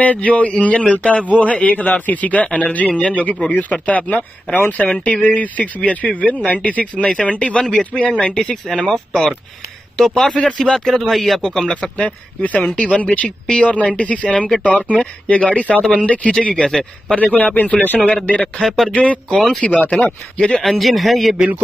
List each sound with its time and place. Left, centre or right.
0.0 s a man's voice: left; by 11.7 s centre
11.7 s a man's voice: left
18.6 s speech: centre
18.9 s a man's voice: left
20.6 s speech: centre
21.4 s a man's voice: right